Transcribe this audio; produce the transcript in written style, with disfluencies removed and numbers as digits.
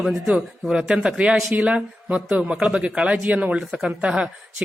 ಬಂದಿದ್ದು, ಇವರು ಅತ್ಯಂತ ಕ್ರಿಯಾಶೀಲ ಮತ್ತು ಮಕ್ಕಳ ಬಗ್ಗೆ ಕಾಳಜಿಯನ್ನು ಹೊಂದಿರತಕ್ಕಂತಹ.